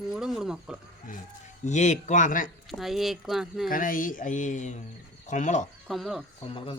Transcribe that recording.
మూడు మూడు మొక్కలు. ఇవే ఎక్కువ అంతనే. అవి ఎక్కువ అంటున్నాయి. కానీ అవి కొమ్మలు. కొమ్మలు. కొమ్మలు.